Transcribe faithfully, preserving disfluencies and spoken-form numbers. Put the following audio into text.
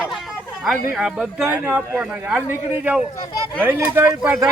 આ ની- આ બધાને આપવાના છે. આ નીકળી જાઓ, લઈ લીધા એ પાછા.